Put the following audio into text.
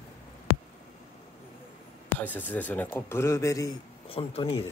大切ですよね。このブルーベリー本当にいいです。